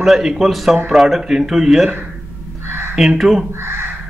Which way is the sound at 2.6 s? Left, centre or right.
Right.